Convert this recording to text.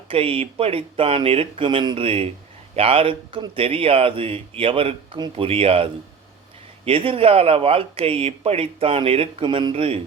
வாழ்க்கை இப்படித்தான் இருக்குமென்று யாருக்கும் தெரியாது, எவருக்கும் புரியாது. எதிர்கால வாழ்க்கை இப்படித்தான் இருக்குமென்று.